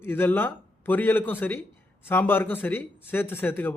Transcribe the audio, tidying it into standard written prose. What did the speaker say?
இதெல்லாம் பொரியலுக்கும் சரி சாம்பாருக்கும் சரி சேர்த்துக்க.